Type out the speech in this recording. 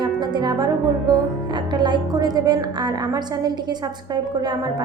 আপনাদের আবারও বলবো, একটা লাইক করে দেবেন আর আমার চ্যানেলটিকে সাবস্ক্রাইব করে আমার।